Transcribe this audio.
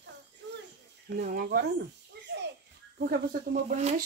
Não, agora não. Por quê? Porque você tomou banho na